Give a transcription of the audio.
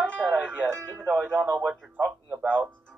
Like that idea, even though I don't know what you're talking about.